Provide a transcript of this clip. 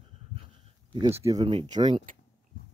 He just giving me drink.